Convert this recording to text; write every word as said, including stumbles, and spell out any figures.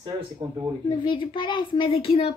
Serve esse controle aqui. No vídeo parece, mas aqui não.